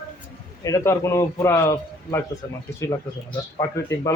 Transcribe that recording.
এটা তো আর কোনো পুরা লাগতেছে না, কিছুই লাগতেছে না, জাস্ট প্রাকৃতিক।